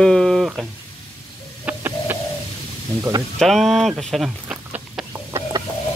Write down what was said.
Mình có trắng cái sao.